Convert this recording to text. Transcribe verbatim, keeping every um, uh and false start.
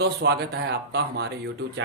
तो स्वागत है आपका हमारे यूट्यूब चैनल।